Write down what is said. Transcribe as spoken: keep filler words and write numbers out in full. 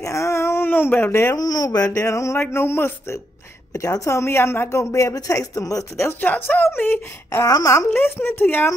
I don't know about that. I don't know about that. I don't like no mustard. But y'all told me I'm not gonna be able to taste the mustard. That's what y'all told me. And I'm, I'm listening to y'all.